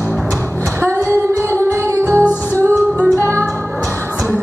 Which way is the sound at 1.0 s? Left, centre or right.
Right.